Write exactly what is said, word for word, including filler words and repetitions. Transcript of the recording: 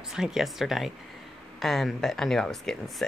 Like yesterday. Um, but I knew I was getting sick.